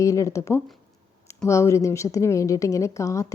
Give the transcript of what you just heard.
കയ്യിലെടുത്തപ്പോൾ ആ ഒരു നിമിഷത്തിന് വേണ്ടിയിട്ട് ഇങ്ങനെ.